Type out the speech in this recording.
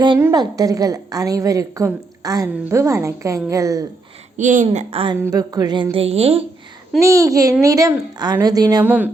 பக்தர்கள் அனைவருக்கும் அன்பு வணக்கங்கள். என் அன்பு குழந்தையே, நீ என்னிடம் அனுதினமும்.